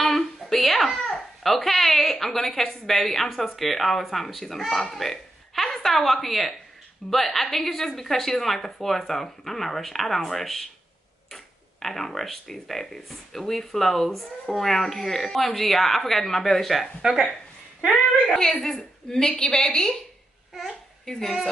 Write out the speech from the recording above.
But yeah. Okay, I'm gonna catch this baby. I'm so scared all the time that she's gonna fall off the bed. Hasn't started walking yet, but I think it's just because she doesn't like the floor, so I'm not rushing. I don't rush. I don't rush these babies. We flows around here. OMG, y'all, I forgot to do my belly shot. Okay, here we go. Here's this Mickey baby. He's getting so